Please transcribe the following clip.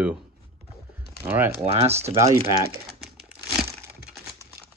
All right, last value pack.